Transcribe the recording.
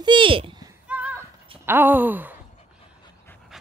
시. 아우.